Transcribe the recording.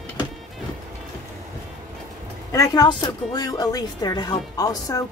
And I can also glue a leaf there to help also